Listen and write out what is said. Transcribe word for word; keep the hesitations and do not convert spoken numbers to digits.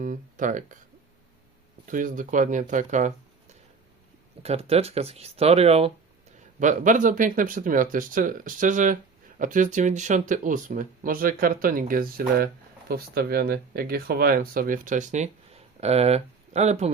Tak. Tu jest dokładnie taka karteczka z historią. Ba- bardzo piękne przedmioty. Szczerze, szczerze, a tu jest dziewięćdziesiąty ósmy. Może kartonik jest źle powstawiony, jak je chowałem sobie wcześniej. E, ale